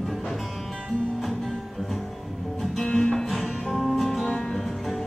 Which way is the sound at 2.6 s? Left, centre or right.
Centre.